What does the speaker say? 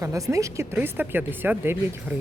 На знижки 359 гривень.